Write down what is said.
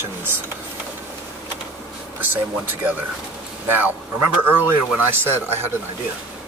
The same one together. Now, remember earlier when I said I had an idea?